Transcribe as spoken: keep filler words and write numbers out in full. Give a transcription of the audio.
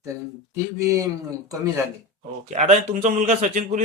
तर ती बी कमी झाली. ओके, आता तुमचा मुलगा सचिन पोलीस.